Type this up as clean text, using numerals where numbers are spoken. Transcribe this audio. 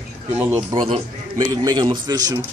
Get my little brother, making him official.